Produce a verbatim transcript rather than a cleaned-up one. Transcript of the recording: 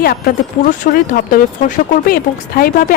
আপনাদের পুরো শরীর ধবধবে ফর্সা করবে এবং স্থায়ীভাবে।